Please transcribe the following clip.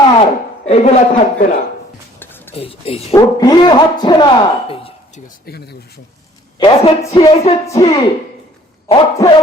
এগুলা থাকবে না। ও বিয়ে হচ্ছে না। ঠিক আছে, এখানে থাকবে। এসএসসি অর্থের।